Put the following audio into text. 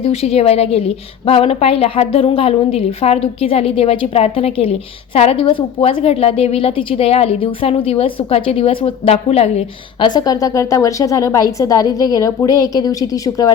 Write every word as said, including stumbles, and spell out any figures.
दिवशी जेवायला गेली. भावानं पाहिलं, हात धरून घालवून दिली. फार दुःखी झाली. देवाची प्रार्थना केली. सारा दिवस उपवास घडला. देवीला तिची दया आली. दिवसानुदिवस सुखाचे दिवस दाखवू लागले. असं करता करता वर्ष झालं. बाईचं दारिद्र्य गेलं. पुढे एके दिवशी ती शुक्रवार.